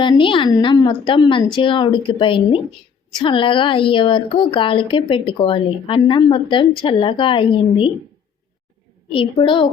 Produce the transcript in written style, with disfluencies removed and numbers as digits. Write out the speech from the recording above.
అన్నం మొత్తం మంచిగా ఉడికిపోయింది. చల్లగా అయ్యే వరకు గాలికి పెట్టుకోవాలి. అన్నం మొత్తం చల్లగా అయ్యింది. ఇప్పుడు.